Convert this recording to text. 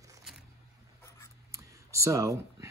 So,